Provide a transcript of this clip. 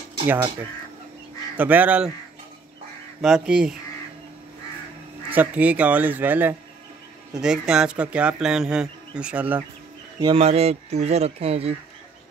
यहाँ पे। तो बहरहाल बाकी सब ठीक है, all is well है। तो देखते हैं आज का क्या प्लान है इंशाल्लाह। ये हमारे चूज़े रखे हैं जी।